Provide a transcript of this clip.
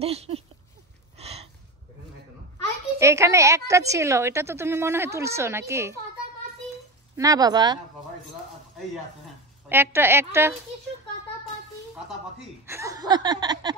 এখানে একটা ছিল, এটা তো তুমি মনে হয় তুলছো নাকি? না বাবা, একটা একটা।